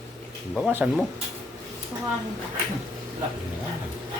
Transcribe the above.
Bawasan mo. Sukahin. Laki na yan.